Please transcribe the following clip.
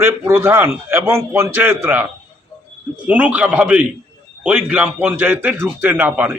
প্রধান এবং পঞ্চায়েতরা কোনোভাবেই ওই গ্রাম পঞ্চায়েতে ঢুকতে না পারে।